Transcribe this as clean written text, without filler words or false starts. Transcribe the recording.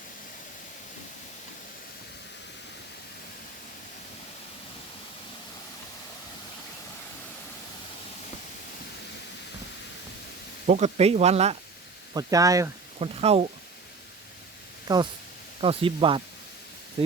ปกติวันละ ป้อจายคนเฒ่า 90 บาท